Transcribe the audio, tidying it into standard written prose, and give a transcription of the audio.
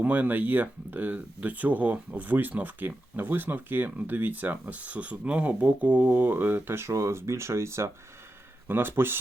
У мене є до цього висновки. Висновки, дивіться, з одного боку, те, що збільшується у нас.